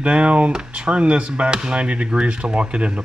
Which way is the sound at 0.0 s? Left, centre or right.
Right.